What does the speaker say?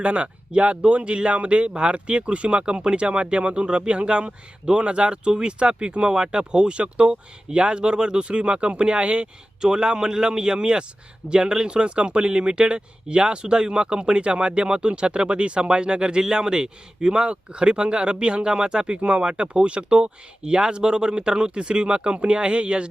बुलढाणा या दोन जिल्ह्यामध्ये भारतीय कृषी विमा कंपनीच्या माध्यमातून रब्बी हंगाम 2024चा पीक विमा वाटप होऊ शकतो. याचबरोबर दुसरी विमा कंपनी आहे Cholamandalam MS general insurance company limited. यासुद्धा विमा कंपनीच्या माध्यमातून छत्रपती संभाजीनगर जिल्ह्यामध्ये विमा खरीप रब्बी हंगामाचा पीक विमा वाटप होऊ शकतो. याचबरोबर मित्रांनो, तिसरी विमा कंपनी आहे एस.